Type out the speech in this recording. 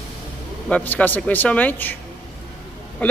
Vai piscar sequencialmente.